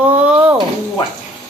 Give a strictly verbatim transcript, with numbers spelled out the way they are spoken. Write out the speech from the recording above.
อ้ วด